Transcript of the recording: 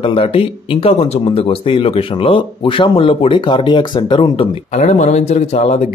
దాటి ఇంకా కొంచెం ముందుకు వస్తే ఈ లొకేషన్ లో ఉషా ముళ్ళపూడి కార్డియాక్ సెంటర్ ఉంటుంది. అలానే మన వెంచర్కి చాలా దగ్గర.